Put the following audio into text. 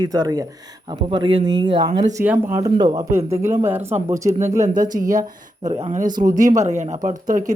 ചീത്ത പറയുക. അപ്പോൾ പറയും, നീ അങ്ങനെ ചെയ്യാൻ പാടുണ്ടോ? അപ്പോൾ എന്തെങ്കിലും വേറെ സംഭവിച്ചിരുന്നെങ്കിൽ എന്താ ചെയ്യുക? അങ്ങനെ ശ്രുതിയും പറയുകയാണ്. അപ്പോൾ അടുത്ത വഴിക്ക്.